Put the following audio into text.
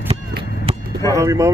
My homie.